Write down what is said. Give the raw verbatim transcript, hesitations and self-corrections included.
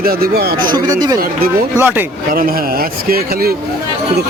দিব। সুবিধা দিবেন? দিব। লটে। কারণ হ্যাঁ, আজকে খালি শুধু।